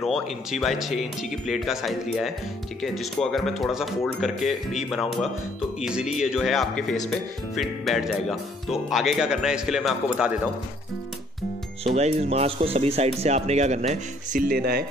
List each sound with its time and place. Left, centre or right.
0.0 s speech: centre
11.8 s speech: right